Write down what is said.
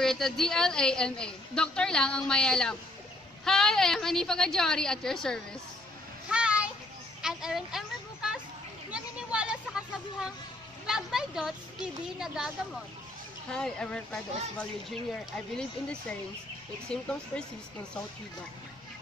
Rated DLAMA. Doktor lang ang may alam. Hi, I am Hanifa Gajari at your service. Hi! I'm Erin Emer Bukas, naniniwala sa kasabihang pag may dots, TB nagagamot. Hi, I'm Alfredo Osvaldo Jr. I believe in the sayings, if symptoms persist, consult your doctor.